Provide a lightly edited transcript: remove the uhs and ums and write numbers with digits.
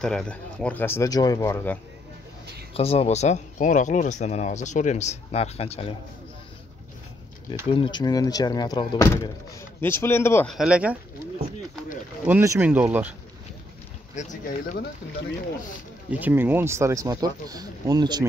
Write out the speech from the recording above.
Ko'taradi. Orqasida joyi bor edi. Qiziq bo'lsa, qo'ng'iroq qilaverasizlar, mana hozir so'raymiz narxi qanchalik. 13 ming, 13,5 ming atrofida bo'lsa kerak. Nechi pul endi bu, Ali aka? 13 ming so'rayapti. 13 ming dollar. Necha yili buni? 2010 Starex motor 13 ming.